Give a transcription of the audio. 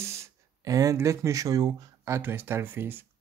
And let me show you how to install this.